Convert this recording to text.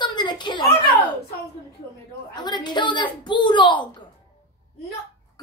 Something to kill him. Oh no! Someone's gonna kill me. I'm gonna kill this bulldog. No.